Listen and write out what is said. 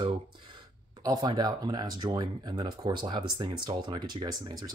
So I'll find out. I'm gonna ask Joying, and then of course I'll have this thing installed and I'll get you guys some answers.